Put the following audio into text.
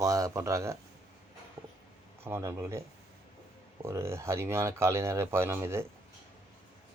பண்ணுறாங்க. ஆமாம் நண்பர்களே, ஒரு அருமையான காலை நேர பயணம் இது.